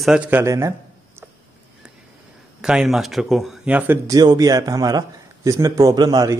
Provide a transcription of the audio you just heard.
Search कर लेना है काइनमास्टर को, या फिर जो भी ऐप है हमारा जिसमें प्रॉब्लम आ रही।